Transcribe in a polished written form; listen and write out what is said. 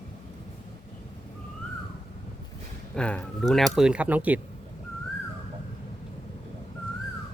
ดูแนวปืนครับน้องกิต